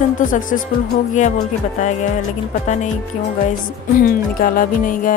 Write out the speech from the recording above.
तो सक्सेसफुल हो गया बोल के बताया गया है, लेकिन पता नहीं क्यों गाइज निकाला भी नहीं गया।